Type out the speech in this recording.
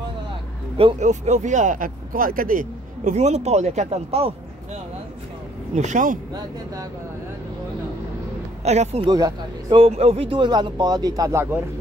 Eu vi a. Cadê? Eu vi uma no pau ali, aquela que tá no pau? Não, lá no chão. No chão? Lá dentro d'água, lá não. Ah, já afundou já. Eu vi duas lá no pau, lá deitado lá agora.